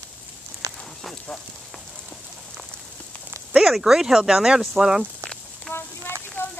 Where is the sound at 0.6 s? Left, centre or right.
Right.